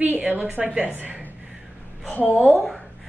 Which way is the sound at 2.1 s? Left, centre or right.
Left.